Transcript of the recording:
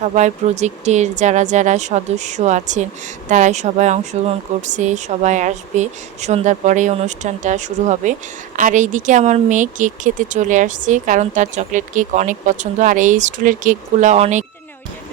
সবাই প্রজেক্টের যারা যারা সদস্য আছেন তারাই সবাই অংশগ্রহণ করছে, সবাই আসবে। সন্ধ্যার পরে অনুষ্ঠানটা শুরু হবে। আর এইদিকে আমার মেয়ে কেক খেতে চলে আসছে, কারণ তার চকলেট কেক অনেক পছন্দ। আর এই স্টলের কেকগুলো অনেক।